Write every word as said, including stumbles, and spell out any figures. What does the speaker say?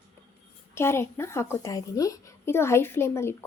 ಕ್ಯಾರೆಟ್ನ ಹಾಕೋತಾ ಇದ್ದೀನಿ. ಇದು ಹೈ ಫ್ಲೇಮಲ್ಲಿ ಇಟ್ಕೊಂಡು.